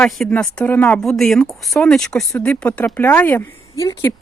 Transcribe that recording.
Західна сторона будинку, сонечко сюди потрапляє тільки.